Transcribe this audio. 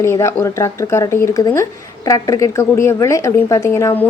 தான் ஒரு டிராக்டர் கரெக்டாக இருக்குதுங்க. டிராக்டர் கேட்கக்கூடிய விலை அப்படின்னு பார்த்தீங்கன்னா.